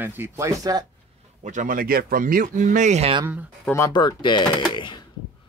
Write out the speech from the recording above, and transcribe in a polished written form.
Playset, which I'm going to get from Mutant Mayhem for my birthday.